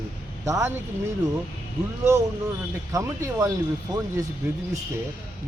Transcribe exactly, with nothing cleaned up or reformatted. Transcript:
దానికి మీరు గుళ్ళో ఉన్నటువంటి కమిటీ వాళ్ళని ఫోన్ చేసి బెదిరిస్తే.